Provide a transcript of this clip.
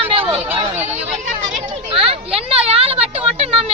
మేము. ఎన్నో ఏళ్ళు బట్టి ఉంటున్నాం.